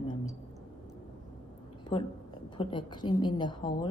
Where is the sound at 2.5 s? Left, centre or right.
Centre.